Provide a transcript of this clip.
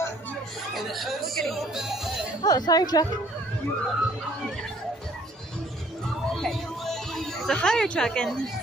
Oh, a fire truck. Okay. There's a fire truck and